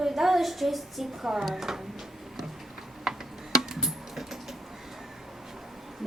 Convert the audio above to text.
Розповідали щось цікаве.